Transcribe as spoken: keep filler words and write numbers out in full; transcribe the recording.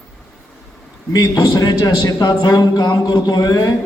मी दुसऱ्याच्या शेतात जाऊन काम करतोय.